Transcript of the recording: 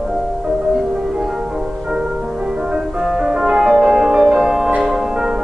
(no speech)